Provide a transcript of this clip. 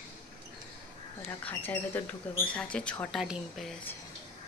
ওরা খাঁচার ভেতর ঢুকে বসে আছে, 6টা ডিম পেড়েছে।